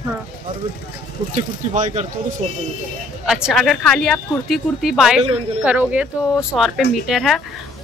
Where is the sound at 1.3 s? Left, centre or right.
Right.